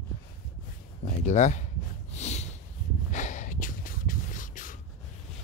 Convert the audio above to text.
Megy le.